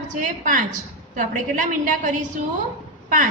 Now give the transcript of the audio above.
છે 5. તો આપણે કેટલા મીંડા કરીશું? 5.